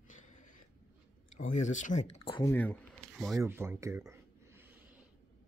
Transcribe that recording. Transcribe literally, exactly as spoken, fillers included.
Oh yeah, this is my cool new Mario blanket.